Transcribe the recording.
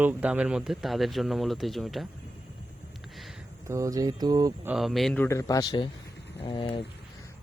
দামের মধ্যে, তাদের জন্য মূলত এই জমিটা। তো যেহেতু মেইন রোডের পাশে।